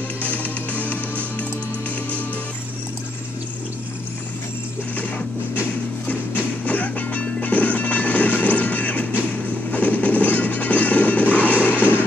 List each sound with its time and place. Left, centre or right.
0.2 s music: left
6.0 s music: left
9.7 s a sound: left